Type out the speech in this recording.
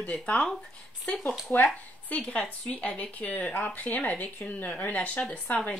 D'étampes. C'est pourquoi c'est gratuit en prime avec un achat de 120.